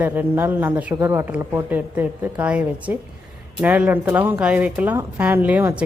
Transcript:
2 நாள் நான் அந்த சுகர் வாட்டரில் போட்டு எடுத்து எடுத்து காய வச்சு நிழல் இடத்துலவும் காய வைக்கலாம், ஃபேன்லேயும் வச்சு.